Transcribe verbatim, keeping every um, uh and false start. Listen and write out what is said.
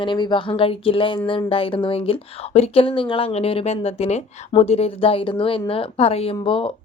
വിവാഹം കഴിക്കില്ല എന്നുണ്ടായിരുന്നുവെങ്കിൽ ഒരിക്കലും നിങ്ങൾ അങ്ങനെ ഒരു ബന്ധത്തിന് മുതിരരുതായിരുന്നു എന്ന് പറയുമ്പോൾ.